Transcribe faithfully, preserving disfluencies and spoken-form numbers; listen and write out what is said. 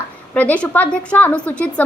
प्रदेश उपाध्यक्ष अनुसूचित.